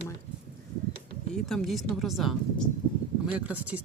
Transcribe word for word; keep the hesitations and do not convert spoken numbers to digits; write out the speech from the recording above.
І там дійсно гроза. А ми якраз в цій.